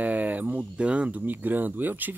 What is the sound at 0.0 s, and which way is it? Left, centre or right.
Speech, right.